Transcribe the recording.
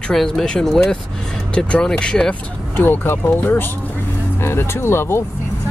Transmission with Tiptronic shift, dual cup holders, and a two-level.